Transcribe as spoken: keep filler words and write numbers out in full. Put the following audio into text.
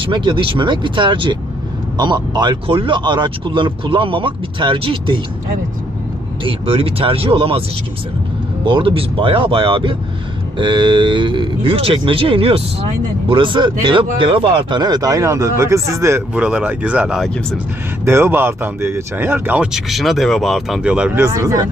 İçmek ya da içmemek bir tercih. Ama alkollü araç kullanıp kullanmamak bir tercih değil. Evet. Değil. Böyle bir tercih olamaz hiç kimsenin. Bu arada biz baya baya bir e, Büyükçekmece'ye iniyoruz. Aynen. Deve Burası Deve, Deve Bağırtan, evet, aynı anda. Bakın siz de buralara güzel hakimsiniz. Deve Bağırtan diye geçen yer ama çıkışına Deve Bağırtan diyorlar, biliyorsunuz değil mi? Aynen.